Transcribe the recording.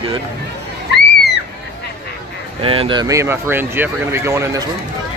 Good. And me and my friend Jeff are going to be going in this one.